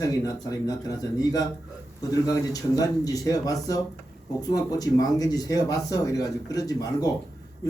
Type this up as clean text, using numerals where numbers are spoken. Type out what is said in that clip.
사람이 나타나서 네가 버들강인지 천간인지 세어봤어? 복숭아 꽃이 만개인지 세어봤어? 이래가지고 그러지 말고.